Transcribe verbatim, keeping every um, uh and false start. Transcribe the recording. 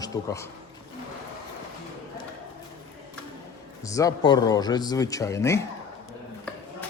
Штуках. Запорожець звичайний.